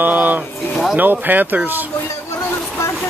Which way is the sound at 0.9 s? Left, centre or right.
Right.